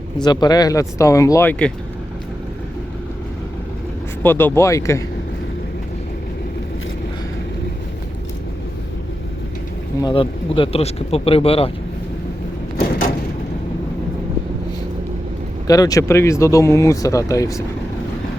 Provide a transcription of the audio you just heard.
За перегляд, ставимо лайки, вподобайки. Надо буде трошки поприбирати. Коротше, привіз додому мусора та і все.